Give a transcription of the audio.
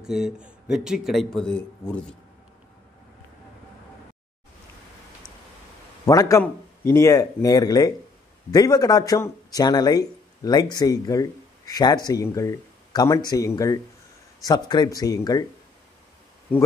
வெற்றி கிடைப்பது உறுதி. வணக்கம் இனிய நேயர்களே, தெய்வ கடாட்சம் சேனலை லைக் செய்யுங்கள், ஷேர் செய்யுங்கள், கமெண்ட் செய்யுங்கள், சப்ஸ்கிரைப் செய்யுங்கள்.